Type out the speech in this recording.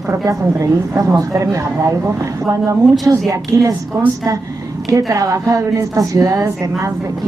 Propias entrevistas mostré mi arraigo, cuando a muchos de aquí les consta que he trabajado en esta ciudad hace más de